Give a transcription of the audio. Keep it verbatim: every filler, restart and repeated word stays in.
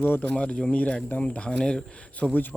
তোমার জমির একদম ধানের সবুজ।